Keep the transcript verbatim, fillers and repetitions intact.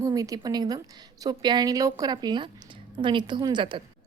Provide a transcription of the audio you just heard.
भूमिती पण एकदम सोपी आहे आणि लवकर आपल्याला गणित होऊन जातात.